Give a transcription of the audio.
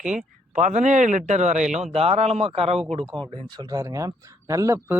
17 litre வரையிலும் தாராளமாக கறவை கொடுக்கும் அப்படின்னு சொல்கிறாருங்க. நல்ல.